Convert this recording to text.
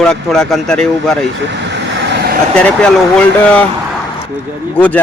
થોડાક થોડાક અંતરે ઊભા રહીશું. અત્યારે પેલો હોલ્ડ.